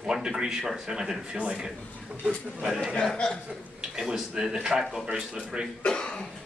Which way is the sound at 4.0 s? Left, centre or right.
Centre.